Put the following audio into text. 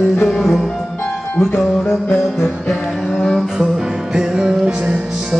Little room. We're gonna melt them down for pills and.